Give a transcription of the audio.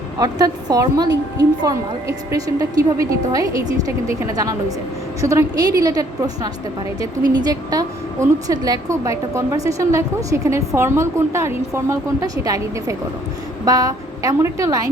অর্থাৎ formal informal এক্সপ্রেশনটা কীভাবে দিতে হয়, এই জিনিসটা কিন্তু এখানে জানানো হয়েছে। সুতরাং এই রিলেটেড প্রশ্ন আসতে পারে যে তুমি নিজে একটা অনুচ্ছেদ লেখো বা একটা কনভারসেশন লেখো, সেখানে ফর্মাল কোনটা আর ইনফর্মাল কোনটা সেটা আইডেন্টিফাই করো, বা এমন একটা লাইন।